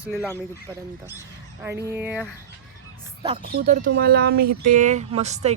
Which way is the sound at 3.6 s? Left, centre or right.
Right.